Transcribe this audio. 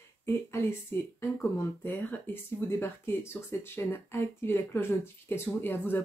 Et à laisser un commentaire. Et si vous débarquez sur cette chaîne, à activer la cloche de notification et à vous abonner.